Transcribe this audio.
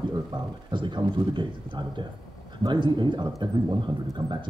The earthbound as they come through the gate at the time of death. 98 out of every 100 who come back to